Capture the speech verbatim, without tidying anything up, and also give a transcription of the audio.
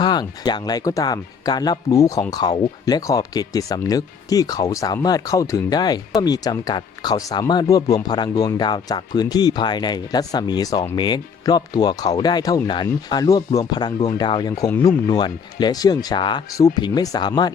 างๆ อย่างไรก็ตาม การรับรู้ของเขาและขอบเขตจิตสำนึกที่เขาสามารถเข้าถึงได้ ก็มีจำกัด เขาสามารถรวบรวมพลังดวงดาวจากพื้นที่ภายในรัศมี สอง เมตร รอบตัวเขาได้เท่านั้น การรวบรวมพลังดวงดาวยังคงนุ่มนวลและเชื่องช้า ซูผิงไม่สามารถ